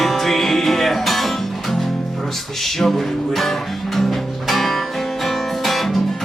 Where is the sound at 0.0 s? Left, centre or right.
Centre.